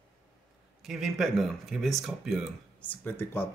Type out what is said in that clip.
Quem vem pegando, quem vem scalpeando, 54.